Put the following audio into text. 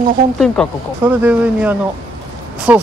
の本店か、ここ。それで上にそう。